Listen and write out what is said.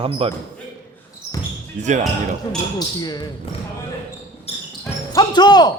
한 발이. 이제는 아니라고. 그럼 농구 어떻게 해? 3초!